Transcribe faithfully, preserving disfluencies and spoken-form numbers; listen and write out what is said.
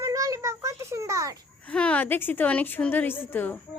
Lollipop কত সুন্দর। হ্যাঁ, দেখছি তো, অনেক সুন্দর হয়েছে তো।